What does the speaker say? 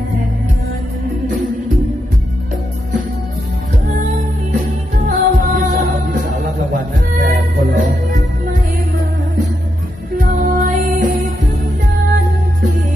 พี่สาวรับรางวัลนะแต่คนร้อง ไม่มา ลอยขึ้นด้านที่